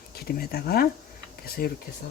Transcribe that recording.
기름에다가. 그래서 이렇게 해서.